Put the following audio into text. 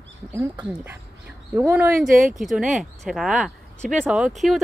행복합니다. 요거는 이제 기존에 제가 집에서 키우던.